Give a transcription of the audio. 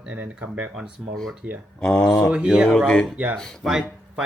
And then come back on small road here. 아, So here 여기 around, yeah, five.